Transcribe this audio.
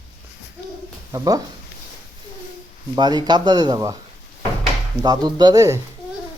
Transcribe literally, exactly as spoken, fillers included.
আব্বা, বাড়ি কার দ্বারে যাবা? দাদুর দ্বারে?